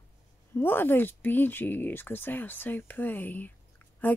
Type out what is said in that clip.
What are those beads you use? Because they are so pretty. I